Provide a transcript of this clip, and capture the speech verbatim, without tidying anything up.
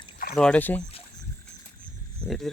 అటు పడేసి.